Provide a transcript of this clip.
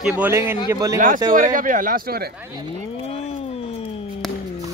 की बॉलिंग, इनकी बॉलिंग होते हुए। लास्ट ओवर है।